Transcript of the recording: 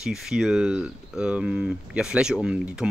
Viel Fläche um die Tomaten.